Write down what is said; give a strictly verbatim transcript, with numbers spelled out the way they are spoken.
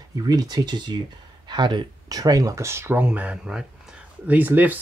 He really teaches you how to train like a strong man, right? These lifts.